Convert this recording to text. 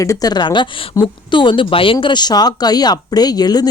எடுத்துடுறாங்க. முத்து வந்து பயங்கர ஷாக் ஆகி அப்படியே எழுந்து.